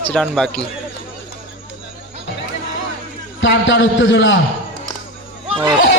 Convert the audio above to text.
Run বাকি। টান টান উত্তেজনা। ও।